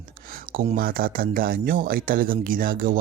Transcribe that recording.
Kung matatandaan nyo ay talagang ginagawa.